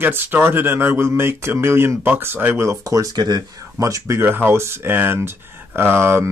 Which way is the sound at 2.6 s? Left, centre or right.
Right.